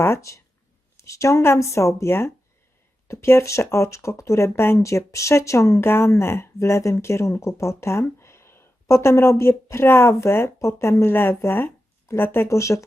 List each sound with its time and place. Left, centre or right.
0.0 s speech: left